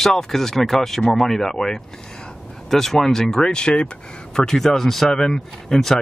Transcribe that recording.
Yourself, because it's going to cost you more money that way. This one's in great shape for 2007, inside.